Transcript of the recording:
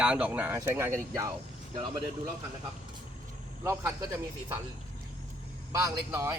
ยางดอกหนาใช้งานกันอีกยาว เดี๋ยวเรามาเดินดูรอบคันนะครับ รอบคันก็จะมีสีสัน บ้างเล็กน้อย